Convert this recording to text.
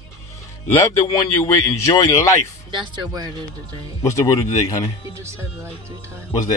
Love the one you're with. Enjoy life. That's the word of the day. What's the word of the day, honey? You just said it like 3 times. What's that?